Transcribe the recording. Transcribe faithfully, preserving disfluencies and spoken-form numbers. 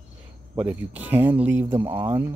But if you can leave them on,